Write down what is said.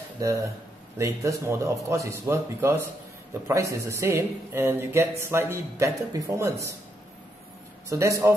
The latest model, of course, is worth because the price is the same and you get slightly better performance. So that's all.